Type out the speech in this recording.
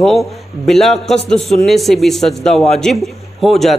हो, बिला क़स्द सुनने से भी सजदा वाजिब हो जाता।